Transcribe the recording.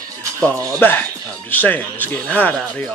Fall back. I'm just saying, it's getting hot out here.